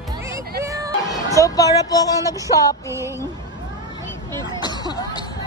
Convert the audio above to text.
Thank you! So, para po akong nag-shopping.